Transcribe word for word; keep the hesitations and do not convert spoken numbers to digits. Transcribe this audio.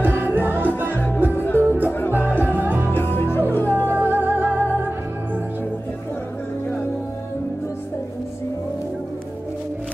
Yo te canto esta canción.